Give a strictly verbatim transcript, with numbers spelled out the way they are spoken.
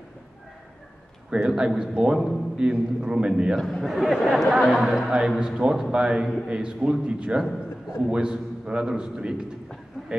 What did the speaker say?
Well, I was born in Romania, and I was taught by a school teacher who was rather strict.